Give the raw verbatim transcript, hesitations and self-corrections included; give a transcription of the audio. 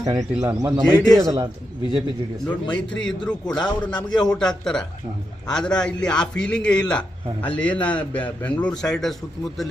Candidate ಇಲ್ಲ ಅಂತ ಮತ್ತೆ ನಮ್ಮ ಮೈತ್ರಿ ಅದಲ್ಲ ಅಂತ B J P J D S. ನೋಡಿ, ಮೈತ್ರಿ ಇದ್ರೂ ಕೂಡ ಅವರು ನಮಗೆ ಓಟ್ ಹಾಕ್ತಾರ. ಆದ್ರೆ ಇಲ್ಲಿ ಆ ಫೀಲಿಂಗೇ ಇಲ್ಲ. ಅಲ್ಲಿ ಏನ ಬೆಂಗಳೂರು ಸೈಡ್ ಸುತ್ತಮುತ್ತಲ.